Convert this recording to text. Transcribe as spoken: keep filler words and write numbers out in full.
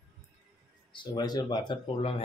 So guys, your Wi-Fi problem.